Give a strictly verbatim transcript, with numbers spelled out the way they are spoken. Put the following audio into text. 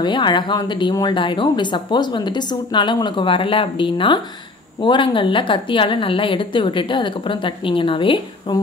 அழகாக வந்து டிமோல்ட் ஆகிடும். அப்படி சப்போஸ் வந்துட்டு சூட்னால உங்களுக்கு வரலை அப்படின்னா ஓரங்களில் கத்தியால் நல்லா எடுத்து விட்டுட்டு அதுக்கப்புறம் தட்டினீங்கன்னாவே ரொம்ப.